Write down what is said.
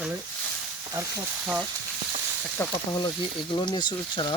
তাহলে আর কথা, একটা কথা হলো কি, এগুলো নিয়ে চারা।